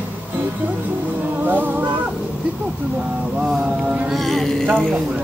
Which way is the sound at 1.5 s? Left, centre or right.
Right.